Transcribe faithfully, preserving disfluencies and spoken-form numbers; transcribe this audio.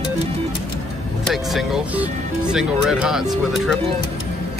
We'll take singles. Single red hots with a triple.